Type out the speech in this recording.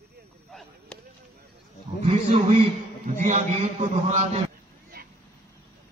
फिर से वही जी हाँ गेंद को दोहराते।